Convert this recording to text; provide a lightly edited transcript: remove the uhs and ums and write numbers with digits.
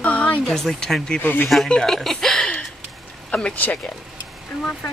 Behind us. There's like 10 people behind us. A McChicken.